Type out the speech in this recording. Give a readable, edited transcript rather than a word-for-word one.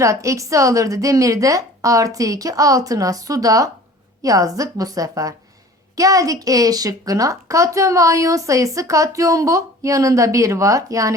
Eksi alırdı, demirde artı 2, altına suda yazdık bu sefer. Geldik E şıkkına. Katyon ve anyon sayısı, katyon bu. Yanında 1 var. Yani